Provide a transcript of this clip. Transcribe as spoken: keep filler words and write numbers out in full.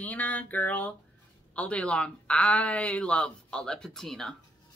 Patina girl all day long. I love all that patina.